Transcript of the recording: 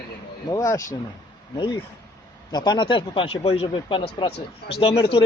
No właśnie, no. No ich. A pana też, bo pan się boi, żeby pana z pracy, z do emerytury.